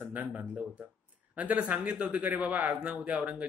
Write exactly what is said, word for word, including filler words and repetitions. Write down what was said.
संधान बांधलं होतं आणि त्याला सांगितलं होतं की अरे बाबा, आज ना उद्या औरंगजेब.